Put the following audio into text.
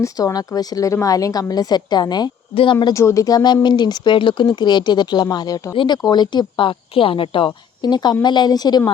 സ്റ്റോണൊക്കെ വെച്ചിട്ടുള്ളൊരു മാലയും കമ്മലും സെറ്റാണേ. ഇത് നമ്മുടെ ജ്യോതിക മാമിന്റെ ഇൻസ്പയർഡ് ലുക്കിൽ നിന്ന് ക്രിയേറ്റ് ചെയ്തിട്ടുള്ള മാല കേട്ടോ. ഇതിന്റെ ക്വാളിറ്റി പക്കയാണ് കേട്ടോ. പിന്നെ കമ്മലായാലും ശരി.